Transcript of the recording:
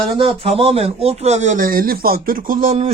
Üzerinde tamamen ultraviyole 50 faktör kullanılmış.